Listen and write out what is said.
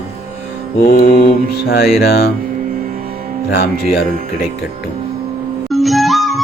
ஓம் சாய்ராம். ராம்ஜி அருள் கிடைக்கட்டும்.